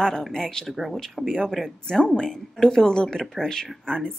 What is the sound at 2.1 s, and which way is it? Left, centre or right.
A woman's voice, centre.